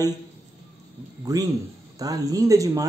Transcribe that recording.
Green, tá? Linda demais.